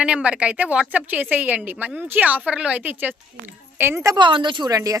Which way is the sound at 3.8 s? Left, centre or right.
Right.